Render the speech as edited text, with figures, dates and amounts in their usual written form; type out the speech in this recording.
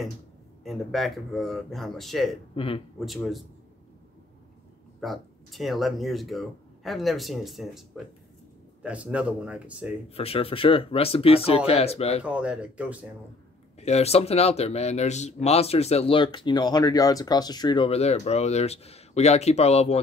In the back of behind my shed, which was about 10, 11 years ago. I have never seen it since, but that's another one I could say. For sure, for sure. Rest in peace to your cats, man. I call that a ghost animal. Yeah, there's something out there, man. There's monsters that lurk, you know, 100 yards across the street over there, bro. We got to keep our loved ones.